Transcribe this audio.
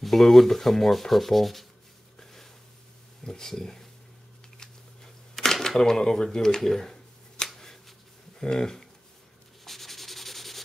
Blue would become more purple. Let's see. I don't want to overdo it here.